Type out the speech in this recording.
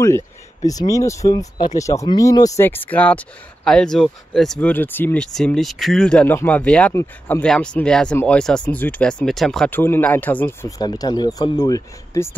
Bis minus 5, örtlich auch minus 6 Grad. Also es würde ziemlich, ziemlich kühl dann nochmal werden. Am wärmsten wäre es im äußersten Südwesten mit Temperaturen in 1500 Metern Höhe von 0 bis